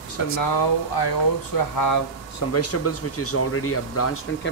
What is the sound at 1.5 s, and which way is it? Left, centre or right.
Speech, left.